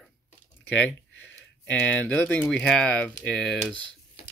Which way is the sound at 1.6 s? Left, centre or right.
Centre.